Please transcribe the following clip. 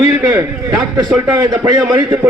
உயிருக்கு டாக்டர் சொல்லிட்டாங்க, இந்த பையன் மரித்து.